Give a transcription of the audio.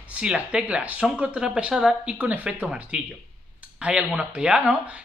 Si las teclas son contrapesadas y con efecto martillo. Hay algunos pianos